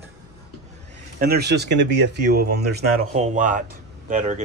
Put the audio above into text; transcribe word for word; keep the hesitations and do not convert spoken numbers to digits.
And there's just gonna be a few of them. There's not a whole lot that are gonna.